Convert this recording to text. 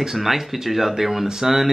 Take some nice pictures out there when the sun